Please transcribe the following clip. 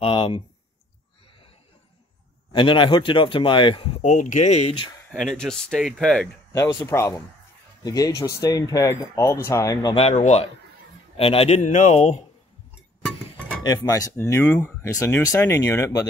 And then I hooked it up to my old gauge, and it just stayed pegged. That was the problem. The gauge was staying pegged all the time, no matter what. And I didn't know if my new, it's a new sending unit, but